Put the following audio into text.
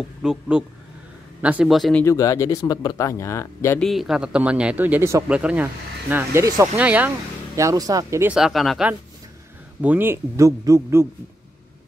Duk duk. Nah, si bos ini juga jadi sempat bertanya, jadi kata temannya itu jadi shock breakernya. Nah, jadi shocknya yang rusak. Jadi seakan-akan bunyi duk duk duk.